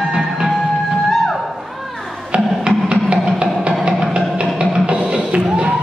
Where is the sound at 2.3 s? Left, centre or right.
Right.